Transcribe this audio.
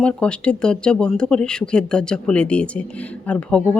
আমার কষ্টের দরজা বন্ধ করে সুখের দরজা খুলে দিয়েছে। আর ভগবান।